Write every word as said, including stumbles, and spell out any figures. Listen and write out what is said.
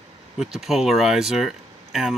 with the polarizer, and